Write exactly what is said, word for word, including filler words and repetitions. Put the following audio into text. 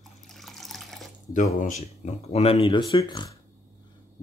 D'oranger. Donc on a mis le sucre.